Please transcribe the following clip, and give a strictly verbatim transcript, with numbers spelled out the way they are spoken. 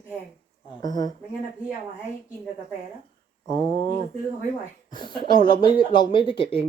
แพง อ่าฮะ ไม่งั้นนะพี่เอามาให้กินกับกาแฟแล้ว อ๋อ พี่ก็ซื้อเขาไม่ไหว เอ้าเราไม่เราไม่ได้เก็บเอง